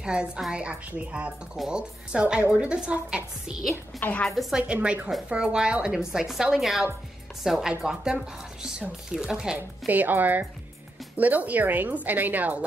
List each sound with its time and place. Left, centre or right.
0.0 s a woman's voice: centre
4.0 s a woman's voice: centre
4.3 s a woman's voice: centre
9.6 s a woman's voice: right